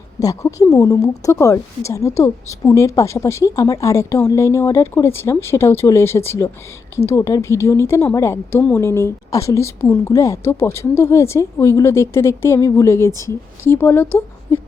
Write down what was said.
দেখো কি মনোমুগ্ধকর। জানো তো, স্পুনের পাশাপাশি আমার আর একটা অনলাইনে অর্ডার করেছিলাম, সেটাও চলে এসেছিলো, কিন্তু ওটার ভিডিও নিতে না আমার একদম মনে নেই। আসলে স্পুনগুলো এত পছন্দ হয়েছে, ওইগুলো দেখতে দেখতেই আমি ভুলে গেছি। কি বলো তো, ওই।